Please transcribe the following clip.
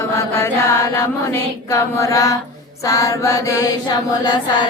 ఒక జాలము నిక్కముర సర్వదేశముల.